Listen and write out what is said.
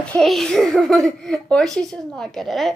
Okay, or she's just not good at it.